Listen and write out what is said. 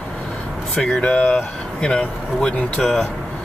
Figured, you know, I wouldn't.